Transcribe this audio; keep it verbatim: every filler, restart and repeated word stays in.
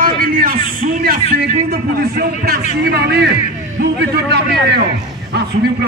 Agni assume a segunda posição pra cima ali do Vitor Gabriel. Assumiu pra